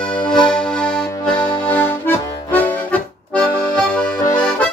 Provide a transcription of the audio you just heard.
(no speech)